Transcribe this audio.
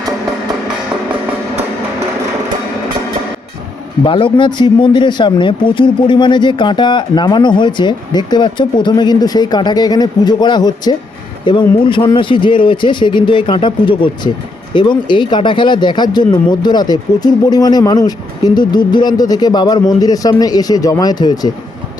বালকনাথ শিব মন্দিরের সামনে প্রচুর পরিমাণে যে কাঁটা নামানো হয়েছে দেখতে পাচ্ছ, প্রথমে কিন্তু সেই কাঁটাকে এখানে পুজো করা হচ্ছে এবং মূল সন্ন্যাসী যে রয়েছে সে কিন্তু এই কাঁটা পুজো করছে। এবং এই কাঁটা খেলা দেখার জন্য মধ্যরাতে প্রচুর পরিমাণে মানুষ কিন্তু দূর দূরান্ত থেকে বাবার মন্দিরের সামনে এসে জমায়েত হয়েছে।